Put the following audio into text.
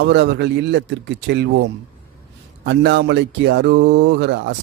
அவரவர்கள் இல்லத்திற்கு செல்வோம். அண்ணாமலைக்கு அரோகர.